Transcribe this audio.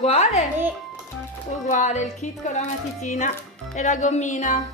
Uguale? Sì. Uguale, il kit con la matitina e la gommina.